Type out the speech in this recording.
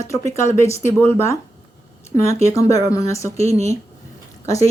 Tropical vegetable ba? Mga cucumber or mga zucchini. Kasi